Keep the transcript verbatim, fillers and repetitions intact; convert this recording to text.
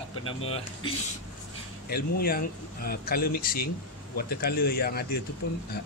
Apa nama, ilmu yang uh, color mixing, watercolor yang ada tu pun uh,